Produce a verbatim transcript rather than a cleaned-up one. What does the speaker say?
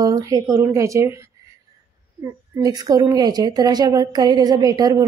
हे करून घ्यायचे, मिक्स करून घ्यायचे. तर अशा प्रकारे त्याचं बेटर बनवून.